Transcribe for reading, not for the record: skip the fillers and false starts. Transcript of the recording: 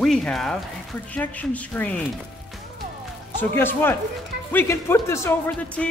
We have a projection screen. So guess what? We can put this over the TV.